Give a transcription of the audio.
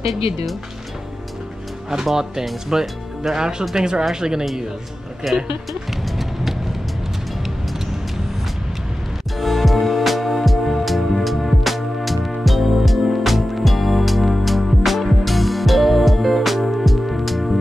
Did you do? I bought things, but they're actual things we're actually gonna use, okay?